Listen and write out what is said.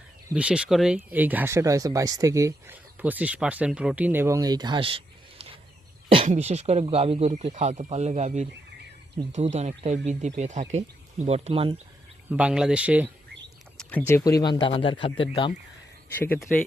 বিশেষ করে এই ঘাসে রয়েছে 22 থেকে 25% প্রোটিন এবং এই ঘাস বিশেষ করে গাভী গরুকে খাওয়াতে পারলে গাভীর দুধ অনেকটাই বৃদ্ধি পেয়ে থাকে। বর্তমান বাংলাদেশে যে পরিমাণ দানাদার খাদ্যের দাম, সেক্ষেত্রে।